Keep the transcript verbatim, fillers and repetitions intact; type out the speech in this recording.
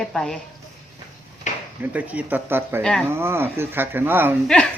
ไป เห็นแต่ขี่ตัดๆไป จ้ะ อ๋อคือคักแท้เนาะ